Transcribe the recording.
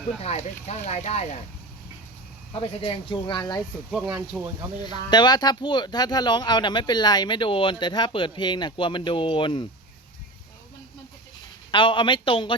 คุณถ่ายไปสร้างรายได้น่ะ เขาไปแสดงโชว์งานไลฟ์สดพวกงานโชว์เขาไม่ได้ว่า แต่ว่าถ้าพูดถ้าร้องเอาน่ะไม่เป็นไรไม่โดน แต่ถ้าเปิดเพลงน่ะกลัวมันโดน เอาไม่ตรงก็